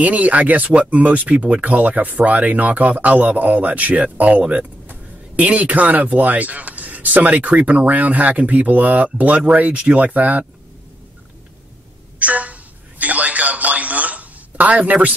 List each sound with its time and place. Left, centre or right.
0.0 s speech: right
12.2 s a sound: right
13.0 s telephone: right